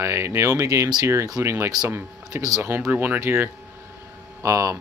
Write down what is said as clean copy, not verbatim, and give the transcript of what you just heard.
Naomi games here, including like some, I think this is a homebrew one right here.